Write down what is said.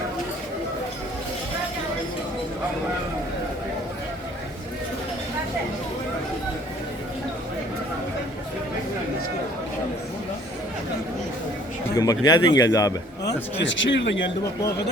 Bak nereden geldi abi? Eskişehir'den geldi bak bu arkadaş.